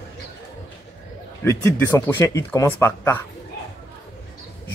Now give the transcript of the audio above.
Le titre de son prochain hit commence par K.